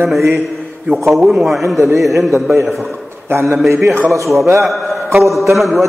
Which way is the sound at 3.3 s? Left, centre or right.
Right.